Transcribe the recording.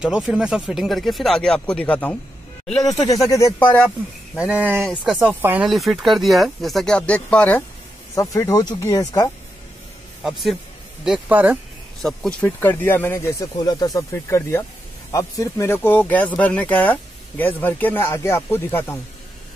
चलो फिर मैं सब फिटिंग करके फिर आगे आपको दिखाता हूँ। हेलो दोस्तों, जैसा कि देख पा रहे हैं आप, मैंने इसका सब फाइनली फिट कर दिया है। जैसा कि आप देख पा रहे हैं सब फिट हो चुकी है इसका। अब सिर्फ देख पा रहे हैं सब कुछ फिट कर दिया मैंने, जैसे खोला था सब फिट कर दिया। अब सिर्फ मेरे को गैस भरने का है, गैस भर के मैं आगे आपको दिखाता हूँ।